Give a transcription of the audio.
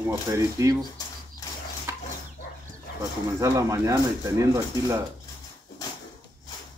Como aperitivo para comenzar la mañana y teniendo aquí la.